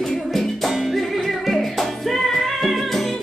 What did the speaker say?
Living.